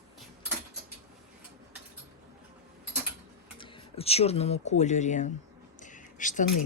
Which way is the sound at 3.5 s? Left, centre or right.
Centre.